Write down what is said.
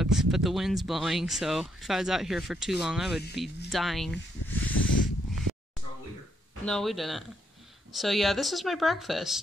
But the wind's blowing, so if I was out here for too long, I would be dying. No, we didn't. So yeah, this is my breakfast.